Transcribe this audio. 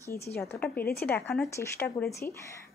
দেখিয়েছি, যতটা পেরেছি দেখানোর চেষ্টা করেছি।